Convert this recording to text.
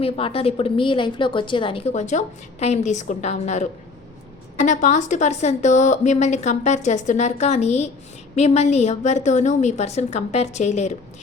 మీ partner ఇప్పుడు మీ లైఫ్లోకి వచ్చేదానికి కొంచెం టైం తీసుకుంటా ఉన్నారు. తన పాస్ట్ పర్సన్తో మిమ్మల్ని కంపేర్ చేస్తున్నారు, కానీ మిమ్మల్ని ఎవరితోనూ మీ పర్సన్ కంపేర్ చేయలేరు.